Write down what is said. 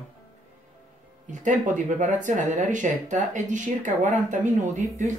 Il tempo di preparazione della ricetta è di circa 40 minuti più il